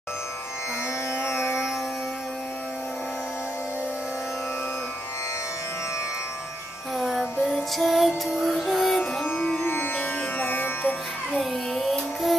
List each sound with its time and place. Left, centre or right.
1.1 s music: left
7.0 s music: centre
9.6 s music: left
11.3 s music: centre